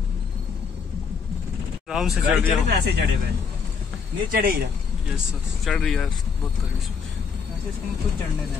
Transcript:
आराम से चढ़ रही है। ऐसे चढ़े हुए नहीं चढ़े ही। यस सर, चढ़ रही है बहुत तगड़ी। ऐसे इसको खुद चढ़ने देना।